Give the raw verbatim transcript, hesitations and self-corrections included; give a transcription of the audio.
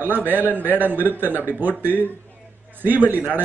எல்லாம் வேலன் வேடன் விருத்தன் அப்படி போட்டு ஸ்ரீவள்ளி நாடக.